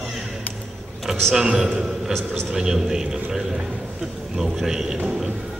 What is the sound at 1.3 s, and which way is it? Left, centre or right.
A man's voice, centre.